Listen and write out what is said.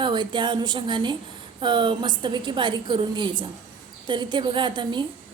हवं आहे त्या अनुषंगाने मस्तपैकी बारीक करून घ्यायचं. तर इथे बघा, आता मी.